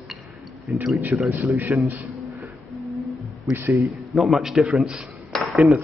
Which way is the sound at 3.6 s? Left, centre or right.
Right.